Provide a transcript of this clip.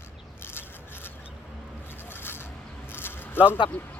Long tap.